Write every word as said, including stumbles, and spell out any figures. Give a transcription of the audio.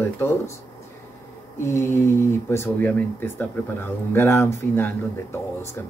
De todos. Y pues obviamente está preparado un gran final donde todos cantamos.